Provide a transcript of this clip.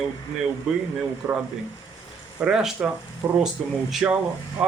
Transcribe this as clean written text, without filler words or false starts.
Не вбий, не укради. Решта просто мовчало.